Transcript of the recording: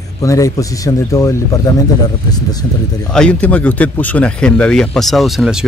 Poner a disposición de todo el departamento la representación territorial. Hay un tema que usted puso en agenda días pasados en la ciudad.